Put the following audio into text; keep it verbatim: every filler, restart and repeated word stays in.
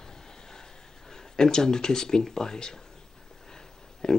Էմ ջան, դու քեզ պինդ պահիր։ Էմ։